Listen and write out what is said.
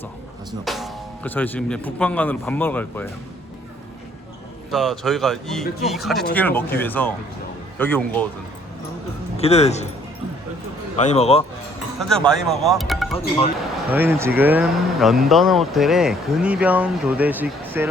다시 나왔어. 그래서 저희 지금 이제 북방관으로 밥 먹으러 갈 거예요. 자, 저희가 이 가지튀김을 먹기 위해서 여기 온 거거든. 기대되지? 많이 먹어? 현장 많이 먹어? 저희는 지금 런던 호텔의 근위병 교대식.